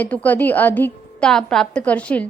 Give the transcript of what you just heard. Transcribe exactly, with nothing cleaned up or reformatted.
तू कधी अधिकता प्राप्त करशील.